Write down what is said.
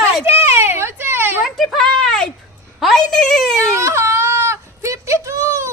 হয়েছে। 25 হয়নি। 52।